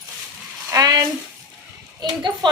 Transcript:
And ఇంకా.